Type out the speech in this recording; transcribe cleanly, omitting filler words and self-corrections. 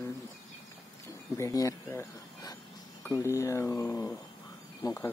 ଭେଣ୍ଡି, କାକୁଡ଼ି ଆଉ ମକା।